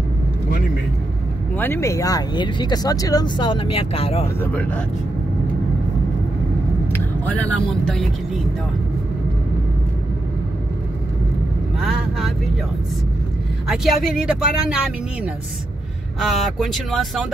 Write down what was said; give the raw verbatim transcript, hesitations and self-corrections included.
Um ano e meio. Um ano e meio. Ah, ele fica só tirando sal na minha cara, ó. Mas é verdade. Olha lá a montanha que linda, ó. Maravilhosa. Aqui é a Avenida Paraná, meninas. A continuação da